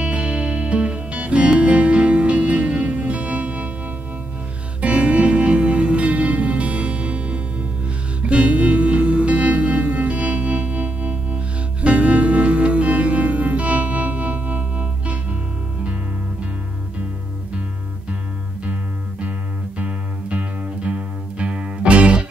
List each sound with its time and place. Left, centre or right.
0.0 s music: right
4.8 s music: right
19.8 s music: right